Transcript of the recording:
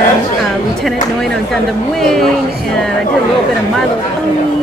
Lieutenant Noin on Gundam Wing, and I did a little bit of My Little Pony.